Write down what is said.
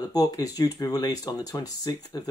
The book is due to be released on the 26th of